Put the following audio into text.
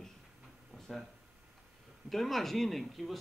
Tá certo? Então imaginem que você